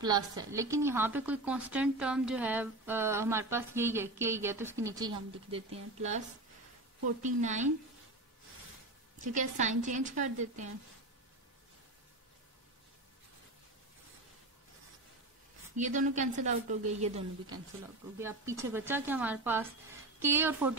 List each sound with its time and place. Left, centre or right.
0.0 s a woman's voice: centre
9.2 s a woman's voice: centre
15.7 s a woman's voice: right